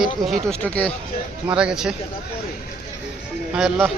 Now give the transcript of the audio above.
Hit স্ট্রোকে মারা গেছে। হায় আল্লাহ।